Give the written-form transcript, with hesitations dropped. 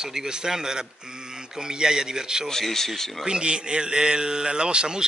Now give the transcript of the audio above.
Di quest'anno era con migliaia di persone. Sì, quindi la vostra musica.